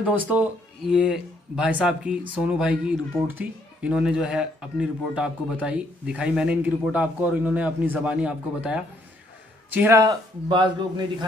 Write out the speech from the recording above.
दोस्तों ये भाई साहब की, सोनू भाई की रिपोर्ट थी। इन्होंने जो है अपनी रिपोर्ट आपको बताई, दिखाई मैंने इनकी रिपोर्ट आपको, और इन्होंने अपनी ज़बानी आपको बताया। चेहरा बाज़ लोग नहीं दिखा।